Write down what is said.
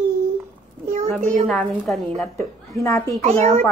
Nabili namin kanina. Hinati ko na lang.